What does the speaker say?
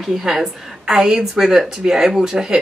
He has aids with it to be able to hit.